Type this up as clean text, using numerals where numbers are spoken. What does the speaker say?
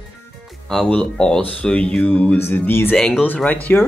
I will also use these angles right here.